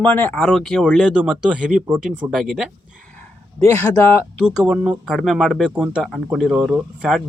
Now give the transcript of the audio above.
ತುಂಬಾ ಆರೋಗ್ಯ ಒಳ್ಳೆಯದು ಮತ್ತು heavy protein food ಆಗಿದೆ. ದೇಹದ ತೂಕವನ್ನು ಕಡಿಮೆ ಮಾಡಬೇಕು ಅಂತ ಅಂದ್ಕೊಂಡಿರೋರು, ಫ್ಯಾಟ್.